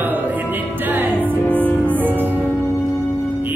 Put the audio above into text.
And it does exist.